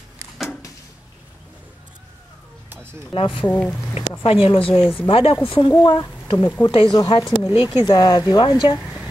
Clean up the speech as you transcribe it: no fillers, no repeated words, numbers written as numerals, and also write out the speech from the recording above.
Alafu tukafanya hilo zoezi. Baada ya kufungua, tumekuta hizo hati miliki za viwanja.